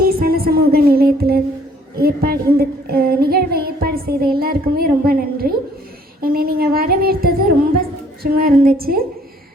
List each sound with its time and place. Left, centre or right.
0.0 s music: right
2.0 s child singing: right